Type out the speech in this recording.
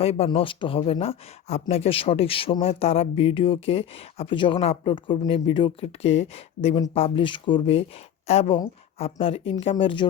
বা নষ্ট হবে না। আপনাকে সঠিক সময় তারা ভিডিওকে আপনি যখন আপলোড করবেন, এই ভিডিওকে দেখবেন পাবলিশ করবে এবং আপনার ইনকামের জন্য।